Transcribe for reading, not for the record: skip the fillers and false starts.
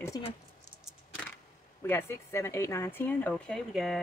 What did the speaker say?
It's 10. We got 6, 7, 8, 9, 10. Okay, we got